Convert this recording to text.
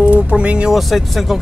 Por mim, eu aceito sem qualquer